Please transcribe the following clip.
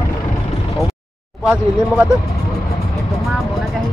ඔබ වහන්සේ ඉල්ලීම මොකද්ද? එතුමා මුණ ගැහිලා.